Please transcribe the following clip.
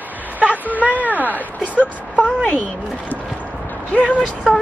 That's mad. This looks fine. Do you know how much these are?